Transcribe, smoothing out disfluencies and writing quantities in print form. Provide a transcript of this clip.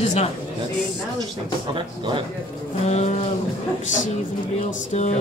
It is not. That's interesting. Okay, go ahead. Let's see if anybody else does.